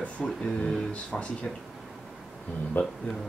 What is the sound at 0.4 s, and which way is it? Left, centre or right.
Speech, centre.